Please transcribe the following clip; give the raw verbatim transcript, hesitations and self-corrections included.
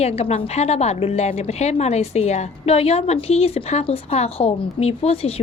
ยังกำลังแพร่ระบาดรุนแรงในประเทศมาเลเซีย โดยยอดวันที่ ยี่สิบห้า พฤษภาคม มีผู้เสียชี